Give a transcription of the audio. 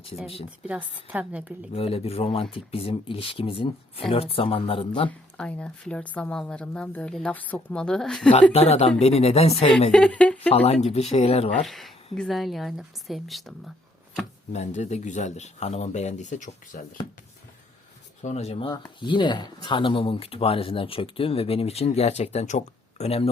Çizmişsin. Evet, biraz sitemle birlikte. Böyle bir romantik bizim ilişkimizin flört zamanlarından. Aynen, flört zamanlarından böyle laf sokmalı. Gaddar adam beni neden sevmedi falan gibi şeyler var. Güzel yani, sevmiştim ben. Bence de güzeldir. Hanımım beğendiyse çok güzeldir. Sonracıma yine hanımımın kütüphanesinden çöktüğüm ve benim için gerçekten çok önemli.